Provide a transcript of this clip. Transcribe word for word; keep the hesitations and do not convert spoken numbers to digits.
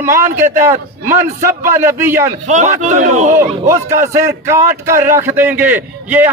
फरमान के तहत मन सब्बा नबियन फक्तुलूहु, उसका सिर काट कर रख देंगे। ये।